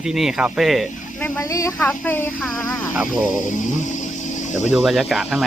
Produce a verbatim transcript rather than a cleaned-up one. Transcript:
ที่นี่คาเฟ่ Memory Cafe ค่ะ ครับผม เดี๋ยวไปดูบรรยากาศข้างใน